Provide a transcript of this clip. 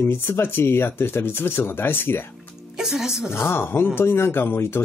ミツバチやってる人はミツバチのが大好きだよ。いや、そりゃそうです。ああ、本当になんかもう愛